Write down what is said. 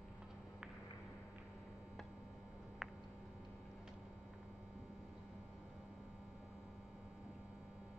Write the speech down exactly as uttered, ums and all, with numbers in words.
(no speech)